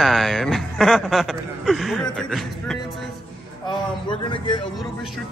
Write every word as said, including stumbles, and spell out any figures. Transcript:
We're gonna take these experiences. Um, we're gonna get a little bit strict.